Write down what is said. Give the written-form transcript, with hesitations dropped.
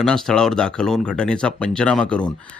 घटनास्थळावर दाखल होऊन घटनेचा पंचनामा करून.